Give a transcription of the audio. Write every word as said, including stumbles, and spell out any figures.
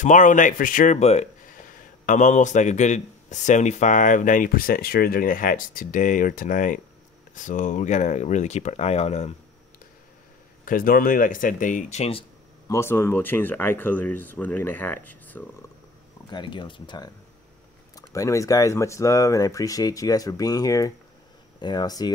Tomorrow night for sure, but I'm almost like a good seventy-five, ninety percent sure they're gonna hatch today or tonight. So we're gonna really keep an eye on them. 'Cause normally, like I said, they change, most of them will change their eye colors when they're gonna hatch. So we gotta give them some time. But anyways, guys, much love, and I appreciate you guys for being here. And I'll see you.